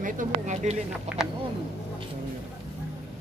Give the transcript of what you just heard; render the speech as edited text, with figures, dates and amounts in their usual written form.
May tubo nga dili na pakanon.